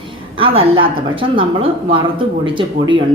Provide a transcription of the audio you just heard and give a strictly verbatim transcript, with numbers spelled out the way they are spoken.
അതല്ലാത്ത പക്ഷം നമ്മൾ വറുത്ത് പൊടിച്ച പൊടിയുണ്ട്.